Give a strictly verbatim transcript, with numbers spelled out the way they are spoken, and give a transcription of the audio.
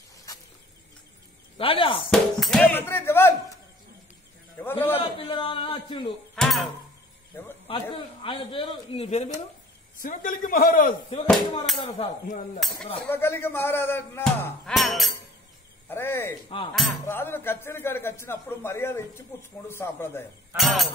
రాజా పిల్ల కావాలని వచ్చిండు. ఆయన పేరు, నీ పేరు పేరు శివకలికి మహారాజు. శివకలికి మహారాజు సార్. శివకలికి మహారాజు అంటున్నా. అరే రాజులు కచ్చేరి కాడికి వచ్చినప్పుడు మర్యాద ఇచ్చి పుచ్చుకుంటూ సాంప్రదాయం.